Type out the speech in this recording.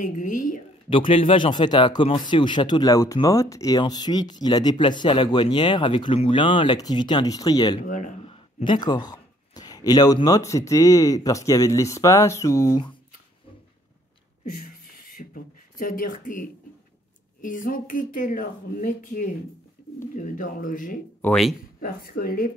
Aiguille. Donc l'élevage en fait a commencé au château de la Haute-Motte et ensuite il a déplacé à la Guarnière avec le moulin l'activité industrielle. Voilà. D'accord. Et la Haute-Motte, c'était parce qu'il y avait de l'espace ou? Je sais pas. C'est-à-dire qu'ils ont quitté leur métier d'horloger. Oui. Parce que les